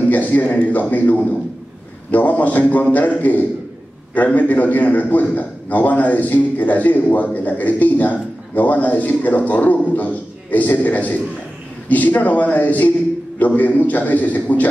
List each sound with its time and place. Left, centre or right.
0.1 s a man's voice: left